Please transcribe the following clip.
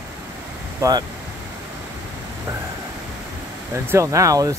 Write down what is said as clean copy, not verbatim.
But until now, this